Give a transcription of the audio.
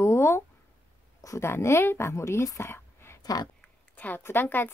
9단을 마무리했어요. 자, 9단까지.